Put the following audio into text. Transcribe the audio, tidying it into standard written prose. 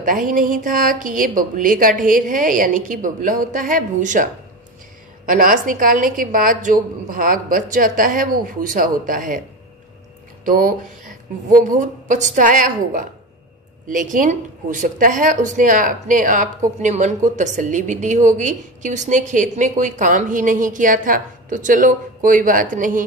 पता ही नहीं था कि ये बबूले का ढेर है, यानी कि बबूला होता है भूसा। अनाज निकालने के बाद जो भाग बच जाता है वो भूसा होता है। तो वो बहुत पछताया होगा, लेकिन हो सकता है उसने अपने आप को, अपने मन को तसल्ली भी दी होगी कि उसने खेत में कोई काम ही नहीं किया था, तो चलो कोई बात नहीं।